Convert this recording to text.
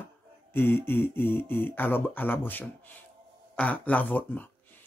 l'abortion, à l'avortement.